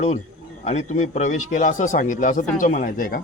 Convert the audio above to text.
आणि तुम्ही प्रवेश केला असं सांगितलं, असं तुमचं म्हणायचं आहे का?